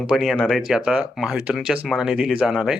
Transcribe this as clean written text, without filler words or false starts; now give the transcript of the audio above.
Company येणार आहे ती आता महावितरणच्याच मनाने दिली जाणार आहे.